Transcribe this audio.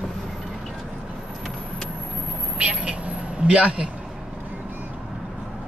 Viaje. Viaje.